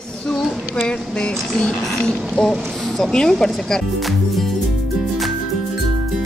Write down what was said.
Súper delicioso. Y no me parece caro.